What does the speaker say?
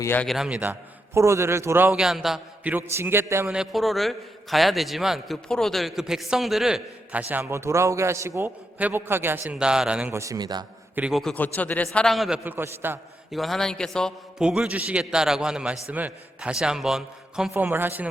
이야기를 합니다. 포로들을 돌아오게 한다. 비록 징계 때문에 포로를 가야 되지만 그 포로들, 그 백성들을 다시 한번 돌아오게 하시고 회복하게 하신다라는 것입니다. 그리고 그 거처들의 사랑을 베풀 것이다. 이건 하나님께서 복을 주시겠다라고 하는 말씀을 다시 한번 컨펌을 하시는.